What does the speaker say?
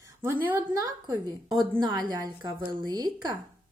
Вони однакові. Одна лялька велика.